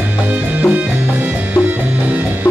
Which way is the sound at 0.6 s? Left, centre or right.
Right.